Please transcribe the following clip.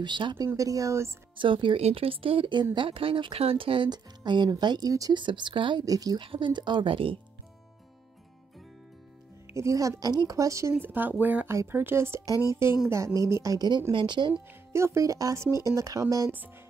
Shopping videos. So if you're interested in that kind of content, I invite you to subscribe if you haven't already. If you have any questions about where I purchased anything that maybe I didn't mention, feel free to ask me in the comments.